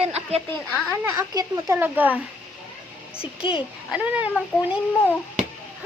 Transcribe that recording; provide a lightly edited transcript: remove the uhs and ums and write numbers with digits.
Akyatin. Ah, naakyat mo talaga. Sige, ano na naman kunin mo?